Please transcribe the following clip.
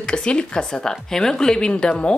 ሲል ይከሰታል። ሄሞግሎቢን ደግሞ